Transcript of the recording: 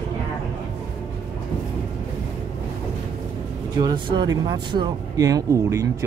9的4208次哦，烟509。